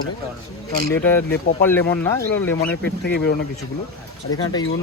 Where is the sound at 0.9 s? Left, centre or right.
Centre.